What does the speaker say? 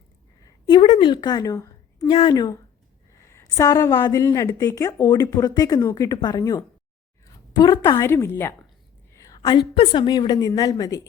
ഇവിടെ നിൽക്കാനോ? ഞാനോ? സാറ വാതിലിനടുത്തേക്ക് ഓടി പുറത്തേക്ക് നോക്കിയിട്ട് പറഞ്ഞു, പുറത്താരുമില്ല. അല്പസമയം ഇവിടെ നിന്നാൽ മതി.